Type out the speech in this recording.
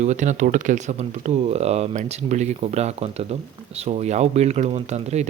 ಇವತ್ತಿನ ತೋಟದ ಕೆಲಸ ಬಂದ್ಬಿಟ್ಟು ಮೆಣಸಿನ ಬೀಳಿಗೆ ಗೊಬ್ಬರ ಹಾಕುವಂಥದ್ದು. ಸೊ ಯಾವ ಬೀಳುಗಳು ಅಂತಂದರೆ.